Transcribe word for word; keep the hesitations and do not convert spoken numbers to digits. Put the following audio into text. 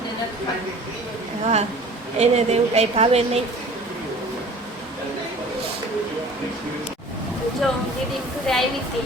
હા, એને તો એવું કાંઈ ભાવે નહીં. જો હું દીદીને ઘરે આવી હતી.